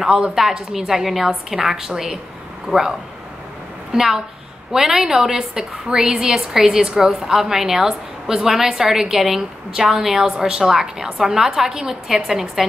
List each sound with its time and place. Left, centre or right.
0.0 s a woman's voice: centre
3.9 s a woman's voice: centre